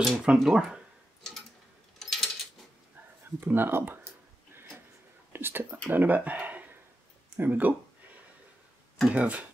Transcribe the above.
Front door. Open that up. Just tip that down a bit. There we go. You have